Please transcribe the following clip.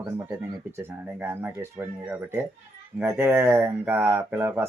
మూతను బట్టి నేను ఇప్పించేసాను. ఇంకా అమ్మాయికి ఇష్టపడింది కాబట్టి ఇంకైతే ఇంకా పిల్లల కోసం.